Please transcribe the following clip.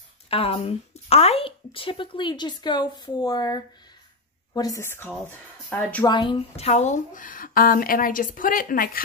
I typically just go for, what is this called? A drying towel. And I just put it and I cut